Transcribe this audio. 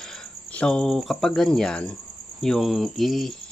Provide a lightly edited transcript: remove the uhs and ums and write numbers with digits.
So, kapag ganyan, yung